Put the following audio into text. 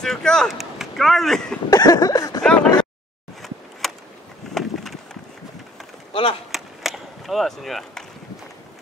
Suka! Garbage! Hola. Hola, señora.